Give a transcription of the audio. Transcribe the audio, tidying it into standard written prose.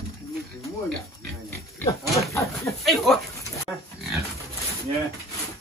你去摸去，你看你。哎呦！你。